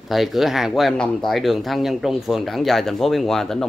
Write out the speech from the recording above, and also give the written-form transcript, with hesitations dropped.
Thì cửa hàng của em nằm tại đường Thăng Nhân Trung, phường Trảng Dài, thành phố Biên Hòa, tỉnh Đồng.